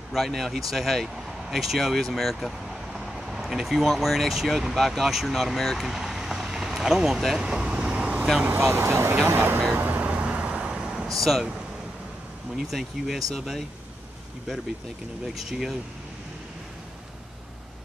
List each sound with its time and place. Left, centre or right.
0.3 s speech: centre
5.8 s vehicle: centre
8.7 s speech: right
9.1 s speech: right
9.8 s vehicle: right; by 11.1 s centre
11.1 s speech: centre
12.7 s speech: centre
15.3 s speech: centre